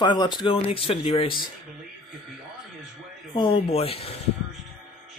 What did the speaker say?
5 laps to go in the Xfinity race. Oh boy.